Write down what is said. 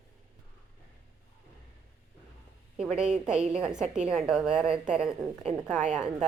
ഇവിടെ ഈ തൈയിൽ ചട്ടിയിൽ കണ്ടോ വേറെ തരം കായ, എന്താ.